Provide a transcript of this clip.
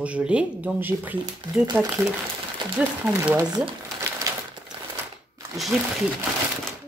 Gelée. Donc j'ai pris deux paquets de framboises. J'ai pris